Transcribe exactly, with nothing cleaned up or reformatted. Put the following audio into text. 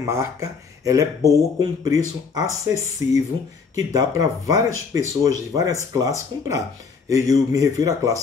Marca, ela é boa com um preço acessível que dá para várias pessoas de várias classes comprar. Eu me refiro à classe.